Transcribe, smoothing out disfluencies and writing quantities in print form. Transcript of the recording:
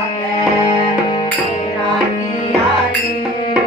तेरा किया।